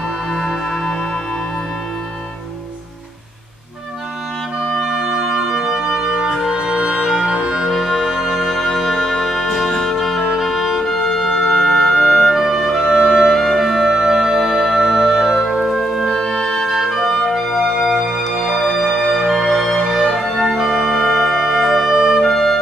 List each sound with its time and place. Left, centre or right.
0.3 s music: centre
4.6 s clarinet: centre
5.3 s music: centre
7.1 s music: centre
7.7 s music: centre
13.0 s music: centre
16.3 s music: centre
16.6 s music: centre
18.3 s music: centre
19.8 s music: centre
22.2 s music: centre